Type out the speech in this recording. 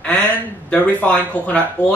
And the refined coconut oil.